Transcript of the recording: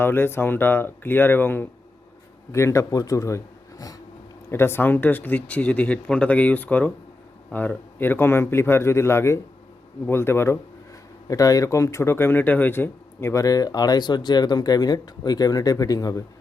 তাহলে সাউন্ডটা ক্লিয়ার এবং গেনটা প্রচুর হয়। এটা সাউন্ড টেস্ট দিচ্ছি, যদি হেডফোনটা তাকে ইউজ করো আর এরকম অ্যাম্পলিফায়ার যদি লাগে বলতে পারো। এটা এরকম ছোটো ক্যাবিনেটে হয়েছে, এবারে 250-র যে একদম ক্যাবিনেট, ওই ক্যাবিনেটে ফিটিং হবে।